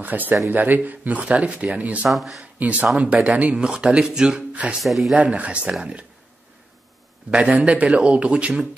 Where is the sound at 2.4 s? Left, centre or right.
Right.